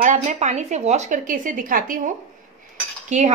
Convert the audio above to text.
और अब मैं पानी से वॉश करके इसे दिखाती हूँ कि।